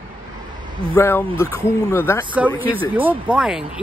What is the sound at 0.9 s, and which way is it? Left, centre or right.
Speech, centre.